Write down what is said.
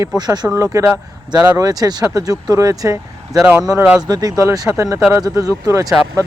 প্রশাসন লোকেরা যারা রয়েছে এর সাথে যুক্ত রয়েছে, যারা অন্যান্য রাজনৈতিক দলের সাথে নেতারা যাতে যুক্ত রয়েছে, আপনাদের।